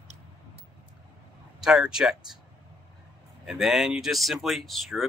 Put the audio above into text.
Tire checked. And then you just simply screw it.